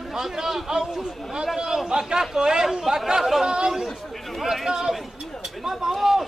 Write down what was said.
Atrás, Agus, atrás. Va Casco, va Casco, Agustín. ¡Va pa' vos!